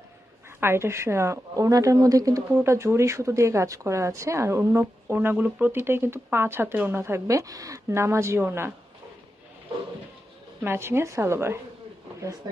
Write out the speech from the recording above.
আর এটা ওড়নাটার মধ্যে কিন্তু পুরোটা জরি সুতো দিয়ে কাজ করা আছে। আর অন্য ওড়নাগুলো প্রতিটাই কিন্তু 5 হাতের ওড়না থাকবে, নামাজি ওড়না, ম্যাচিং এর সালোয়ার।